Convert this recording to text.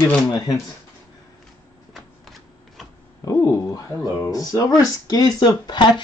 Give him a hint. Ooh. Hello. Silver Skates of Patrick.